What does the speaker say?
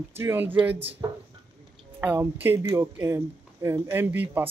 300 KB or MB per.